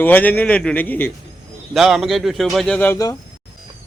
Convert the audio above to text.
সেও ভাজা নিলে একটু নাকি? দাও আমাকে একটু সেও ভাজা দাও তো।